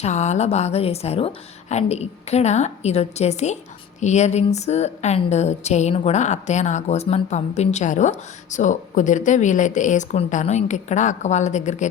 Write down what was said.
చాలా బాగా చేశారు. అండ్ ఇక్కడ ఇది వచ్చేసి ear rings and chain కూడా అత్తయ్య నా కోసం అని పంపించారు. సో కుదిరితే వీలైతే వేసుకుంటాను. ఇంక ఇక్కడ అక్క వాళ్ళ దగ్గరికి.